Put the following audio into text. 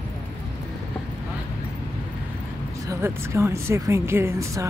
So let's go and see if we can get inside.